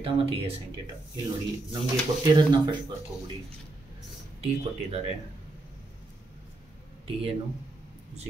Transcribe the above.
ಮತ್ತು A sine theta. ಇಲ್ಲಿ ನೋಡಿ, ನಮಗೆ ಕೊಟ್ಟಿರೋದನ್ನ ಫಸ್ಟ್ ಬರ್ಕೊಬಿಡಿ. ಟಿ ಕೊಟ್ಟಿದ್ದಾರೆ. ಟಿ ಏನು?